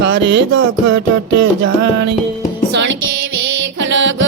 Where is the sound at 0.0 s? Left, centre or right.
Right.